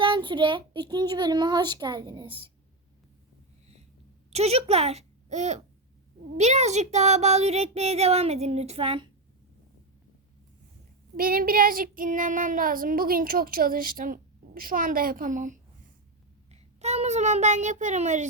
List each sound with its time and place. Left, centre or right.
0.0 s a child's voice: centre
4.3 s a child's voice: right
11.2 s child singing: right
16.5 s a child's voice: right